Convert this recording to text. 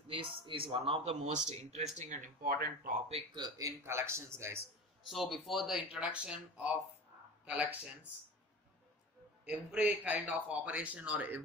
This is one of the most interesting and important topic in collections, guys. So before the introduction of collections, every kind of operation or